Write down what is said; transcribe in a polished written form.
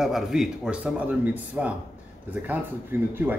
Arvit or some other mitzvah, there's a conflict between the two. I